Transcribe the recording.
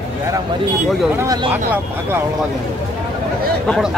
வேற மாதிரி. Okay okay, பார்க்கலாம் பார்க்கலாம், அவ்வளோதான். படம்.